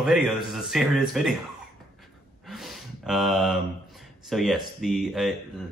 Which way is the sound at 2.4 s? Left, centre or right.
Centre.